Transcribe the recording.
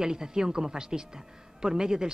Como fascista por medio del